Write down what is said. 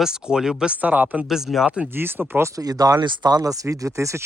Без сколів, без царапин, без м'ятин. Дійсно просто ідеальний стан на свій 2000.